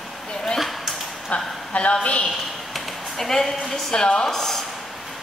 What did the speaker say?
There, right? Hello, me. And then this Hello? Is.